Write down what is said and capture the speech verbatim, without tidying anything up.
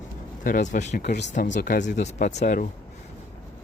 Teraz właśnie korzystam z okazji do spaceru.